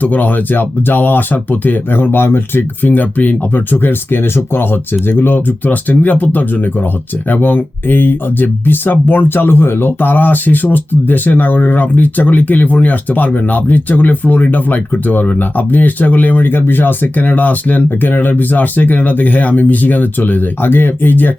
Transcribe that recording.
করা হয়েছে। যাওয়া আসার পথে এখন বায়োমেট্রিক ফিঙ্গারপ্রিন্ট, আপনার চোখের স্ক্যান এসব করা হচ্ছে, যেগুলো যুক্তরাষ্ট্রের নিরাপত্তার জন্য করা হচ্ছে। এবং এই যে ভিসা বন্ড চালু হলো, তারা সেই সমস্ত দেশের নাগরিকরা, আপনি ইচ্ছা করলে ক্যালিফোর্নিয়া আসতে পারবেন না, আপনি ইচ্ছা করলে ফ্লোরিডা ফ্লাইট করতে পারবেন না, আপনি ইচ্ছা করলে আমেরিকার ভিসা আছে, কানাডা আসলেন, কানাডার ভিসা আসছে, কানাডা থেকে হ্যাঁ আমি মিশিগানে চলে যাই। আগে এই যে একটা